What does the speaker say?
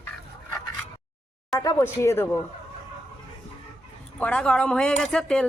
কড়াটা বসিয়ে দেবো। কড়া গরম হয়ে গেছে, তেল।